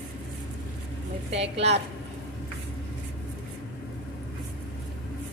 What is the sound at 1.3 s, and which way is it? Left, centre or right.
Speech, right.